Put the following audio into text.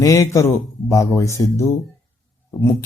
ಅನೇಕರು ಭಾಗವಹಿಸಿದ್ದು. ಮುಖ್ಯ.